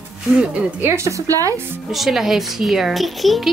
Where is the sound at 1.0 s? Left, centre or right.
Right.